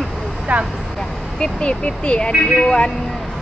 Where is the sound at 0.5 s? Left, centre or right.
Right.